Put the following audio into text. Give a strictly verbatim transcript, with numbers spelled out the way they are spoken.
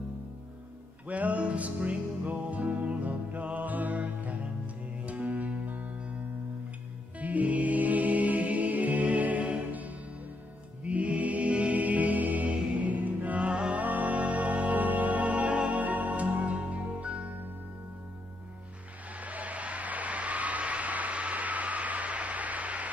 Wellspring gold of dark and day. Be here, be now.